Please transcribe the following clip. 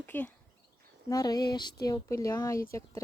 Нарешті опиляють, як треба.